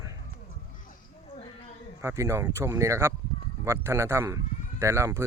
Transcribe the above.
พาพี่น้องชมนี่นะครับ วัฒนธรรมแต่ละอำเภอ